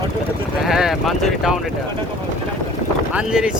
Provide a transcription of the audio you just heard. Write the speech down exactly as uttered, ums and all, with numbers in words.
হ্যাঁ, মাঞ্জেরি টাউন এটা, মাঞ্জেরি।